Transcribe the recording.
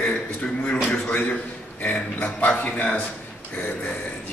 Estoy muy orgulloso de ello en las páginas de